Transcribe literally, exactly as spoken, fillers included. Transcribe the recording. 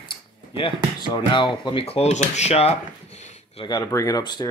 Yeah, so now let me close up shop because I gotta bring it upstairs.